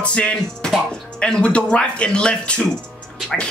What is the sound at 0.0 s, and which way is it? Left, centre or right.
Speech, centre.